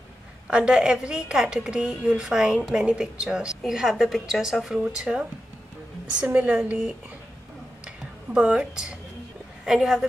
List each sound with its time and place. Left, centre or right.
0.5 s a woman's voice: centre
6.2 s a woman's voice: right
7.8 s a sound: centre
9.7 s a woman's voice: centre